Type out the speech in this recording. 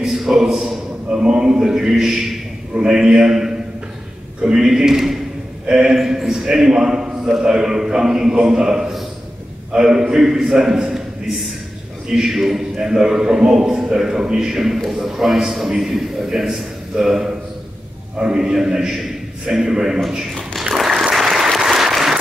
This cause among the Jewish Romanian community, and with anyone that I will come in contact, I will represent this issue and I will promote the recognition of the crimes committed against the Armenian nation. Thank you very much.